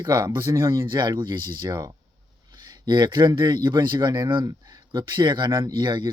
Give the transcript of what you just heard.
가 무슨 형인지 알고 계시죠? 예, 그런데 이번 시간에는 그 피에 관한 이야기를